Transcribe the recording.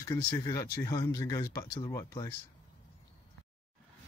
Just going to see if it actually homes and goes back to the right place.